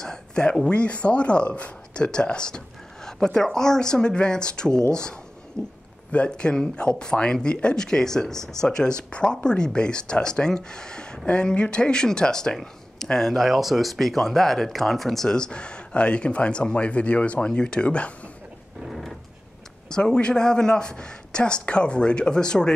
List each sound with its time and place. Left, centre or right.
0.0 s speech: centre
6.1 s speech: left; by 15.2 s centre
15.2 s speech: centre
18.9 s a sound: centre
19.9 s speech: centre